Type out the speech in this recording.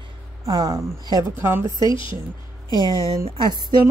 Have a conversation. And I still